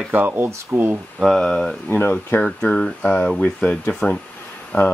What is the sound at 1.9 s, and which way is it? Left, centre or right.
Speech, left.